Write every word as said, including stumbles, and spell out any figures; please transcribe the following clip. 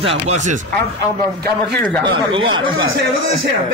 Watch this. I'm, I'm, I'm, I'm a cute guy. Look at this hair. Look at this hair.